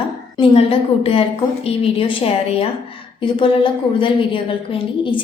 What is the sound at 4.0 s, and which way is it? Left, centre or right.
A woman's voice, left.